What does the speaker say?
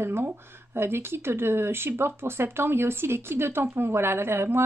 Des kits de chipboard pour septembre. Il y a aussi les kits de tampons. Voilà, moi